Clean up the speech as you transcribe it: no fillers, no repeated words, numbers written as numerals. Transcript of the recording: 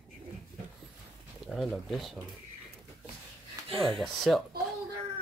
I love this one. Oh, I got silk.